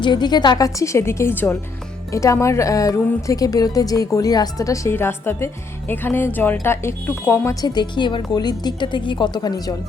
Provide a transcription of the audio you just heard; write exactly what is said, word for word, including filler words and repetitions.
যেদিকে তাকাচ্ছি সেদিকেই জল। এটা আমার রুম থেকে বেরোতে যেই গলি রাস্তাটা, সেই রাস্তাতে এখানে জলটা একটু কম আছে। দেখি এবার গলির দিকটাতে গিয়ে কতখানি জল।